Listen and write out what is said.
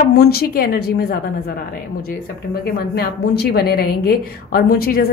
आप मुंशी के एनर्जी में ज़्यादा नजर आ रहे हैं मुझे। सितंबर के मंथ में आप मुंशी बने रहेंगे और मुंशी जैसे।